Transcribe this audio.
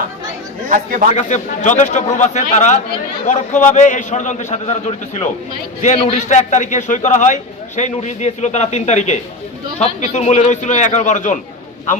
আজকে আমার কাছে যথেষ্ট প্রুফ আছে, তারা পরোক্ষভাবে এই ষড়যন্ত্রের সাথে তারা জড়িত ছিল। যে নোটিশটা 1 তারিখে সই করা হয়, সেই নোটিশ দিয়েছিল তারা 3 তারিখে। সবকিছুর মূলে রয়েছিল 11-12 জন।